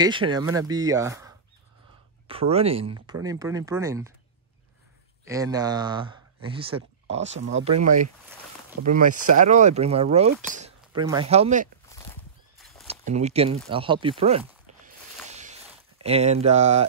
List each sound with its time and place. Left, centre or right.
0.0 s speech: centre
5.2 s speech: centre
12.5 s horse: centre
13.0 s speech: centre
15.2 s a sound: centre